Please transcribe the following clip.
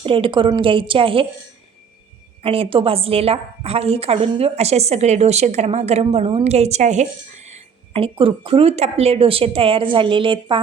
Spread करून घ्यायचे आहे आणि तो भाजलेला हाही काढून घेऊ. असे सगळे डोसे गरमागरम बनवून घ्यायचे आहे आणि कुरकुरीत आपले डोसे तयार झालेले आहेत पहा.